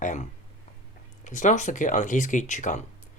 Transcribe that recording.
Знову ж таки, англійський чекан.